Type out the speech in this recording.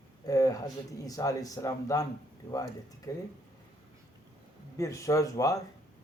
Hz. İsa Aleyhisselam'dan rivayet ettikleri bir söz var.